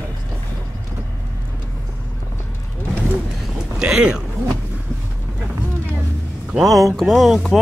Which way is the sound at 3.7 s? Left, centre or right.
Centre.